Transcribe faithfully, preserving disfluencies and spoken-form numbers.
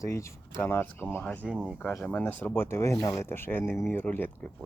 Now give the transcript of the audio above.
Стоїть в канадському магазині і каже: "Мене з роботи вигнали, те що я не вмію рулеткою.